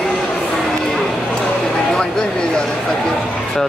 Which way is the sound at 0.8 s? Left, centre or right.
Centre.